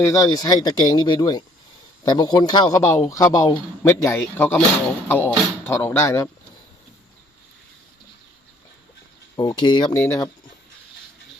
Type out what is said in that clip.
ได้ให้ตะแกรงนี้ไปด้วย แต่บางคนข้าวเขาเบาข้าวเบาเม็ดใหญ่เขาก็ไม่เอาออกถอดออกได้นะครับ โอเคครับนี้นะครับ